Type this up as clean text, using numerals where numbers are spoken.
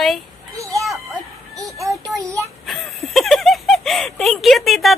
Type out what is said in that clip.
Thank you, Tita.